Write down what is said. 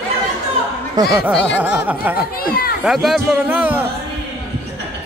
Ya está desfloronada.